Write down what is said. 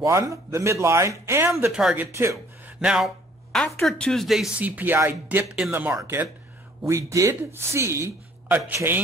One, the midline, and the target two. Now, after Tuesday's CPI dip in the market, we did see a change.